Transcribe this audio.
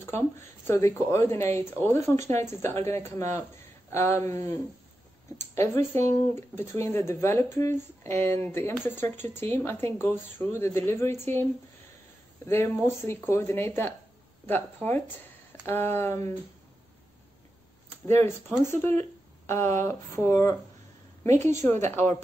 .com. So they coordinate all the functionalities that are going to come out. Everything between the developers and the infrastructure team, I think, goes through the delivery team. They mostly coordinate that part. They're responsible for making sure that our